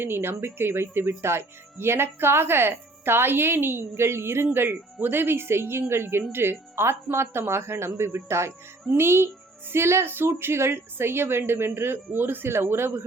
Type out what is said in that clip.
நீ நம்பிக்கை வைத்து விட்டாய். எனக்காக தாயே நீங்கள் இருங்கள், உதவி செய்யுங்கள் என்று ஆத்மார்த்தமாக நம்பிவிட்டாய். நீ சில சூழ்ச்சிகள் செய்ய வேண்டும் என்று ஒரு சில உறவுகள்.